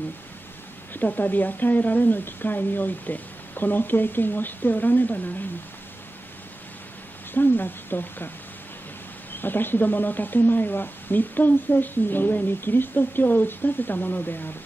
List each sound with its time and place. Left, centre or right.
0.9 s speech: left
7.3 s speech: left
9.3 s speech: left